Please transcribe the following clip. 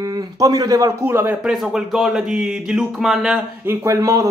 Un po' mi rodeva il culo aver preso quel gol di Lookman in quel modo.